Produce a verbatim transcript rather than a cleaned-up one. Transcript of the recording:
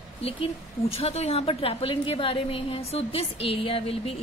लेकिन पूछा तो यहाँ पर ट्रैपोलिन के बारे में है, so this area will be.